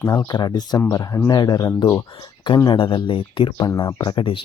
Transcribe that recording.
4ರ December 12ರಂದು ಕನ್ನಡದಲ್ಲಿ ತೀರ್ಪನ್ನು ಪ್ರಕಟಿಸಿತು.